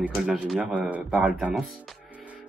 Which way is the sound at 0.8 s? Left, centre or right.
Right.